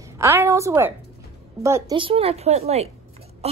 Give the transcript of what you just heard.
I don't know what to wear. But this one I put like,